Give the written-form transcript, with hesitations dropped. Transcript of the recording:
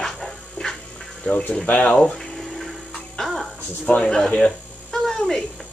Go to the valve. This is funny right here. Allow me.